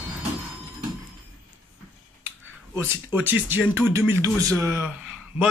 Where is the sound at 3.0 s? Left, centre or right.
Centre.